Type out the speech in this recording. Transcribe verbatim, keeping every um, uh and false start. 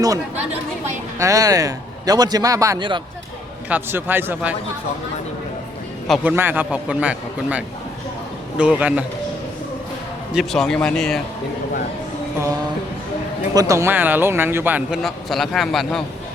นู่น เออเดี๋ยววันสิมาบ้านอยู่ดอก ครับเซอร์ไพรส์เซอร์ไพรส์ ยี่สิบสองประมาณนี้ ขอบคุณมากครับ ขอบคุณมาก ขอบคุณมาก ดูกันนะยี่สิบสองยังมานี่ฮะ เป็นเขาว่า อ๋อเพิ่นตรงมาละโรงหนังอยู่บ้านเพิ่นเนาะสารคามบ้านเฮา